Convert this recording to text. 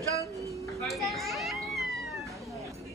짠!